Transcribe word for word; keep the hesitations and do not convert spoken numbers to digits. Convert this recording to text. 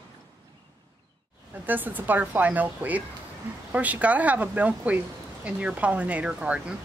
This is a butterfly milkweed. Of course, you gotta have a milkweed in your pollinator garden.